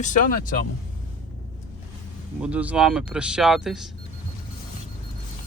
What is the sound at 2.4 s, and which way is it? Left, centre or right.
Speech, centre.